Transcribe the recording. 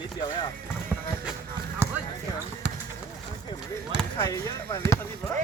นิดเดียวไหมอ่ะ ไข่เยอะมันนิดนิด